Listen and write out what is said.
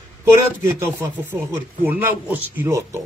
Kole atu ki he kau fakafofonga ko eni kuo nau ʻosi ʻi loto.